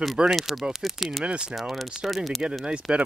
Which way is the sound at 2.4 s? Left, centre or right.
Centre.